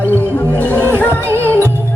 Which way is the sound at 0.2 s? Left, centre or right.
Left.